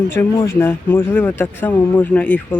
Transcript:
Вже можна, можливо, так само можна і.